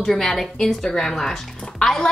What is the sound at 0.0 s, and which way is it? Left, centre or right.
A woman's voice, centre.